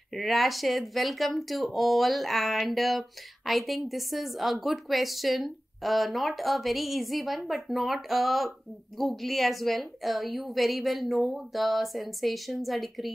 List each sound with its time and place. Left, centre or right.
0.1 s speech: centre